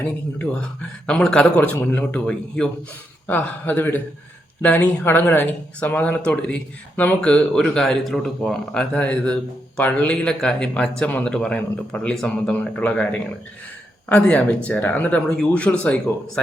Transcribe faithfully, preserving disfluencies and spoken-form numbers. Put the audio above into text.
ഇനി ഇങ്ങോട്ട് വാ. നമ്മൾ കഥ കുറച്ച് മുന്നിലോട്ട് പോയി. അയ്യോ, ആ അത് വിട് ഡാനി, അടങ്ങ് ഡാനി, സമാധാനത്തോടെ ഇരി. നമുക്ക് ഒരു കാര്യത്തിലോട്ട് പോകാം. അതായത് പള്ളിയിലെ കാര്യം അച്ഛൻ വന്നിട്ട് പറയുന്നുണ്ട്, പള്ളി സംബന്ധമായിട്ടുള്ള കാര്യങ്ങൾ. അത് ഞാൻ വെച്ചുതരാം. എന്നിട്ട് നമ്മുടെ യൂഷ്വൽ സൈക്കോ.